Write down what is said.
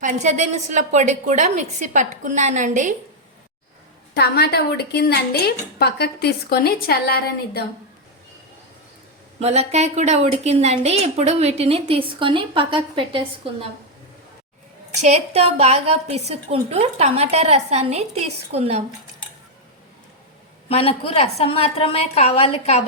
పంచదినుసుల పొడి కూడా మిక్సీ పట్టుకున్నానండి. టమాటా ఉడికిందండి, పక్కకు తీసుకొని చల్లారనిద్దాం. ములక్కాయ కూడా ఉడికిందండి. ఇప్పుడు వీటిని తీసుకొని పక్కకు పెట్టేసుకుందాం. చేత్తో బాగా పిసుక్కుంటూ టమాటా రసాన్ని తీసుకుందాం. మనకు రసం మాత్రమే కావాలి కాబట్టి.